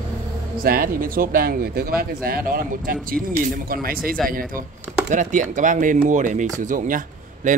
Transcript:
Giá thì bên shop đang gửi tới các bác cái giá đó là 190.000 cho một con máy sấy giày như này thôi. Rất là tiện, các bác nên mua để mình sử dụng nhá. Lên.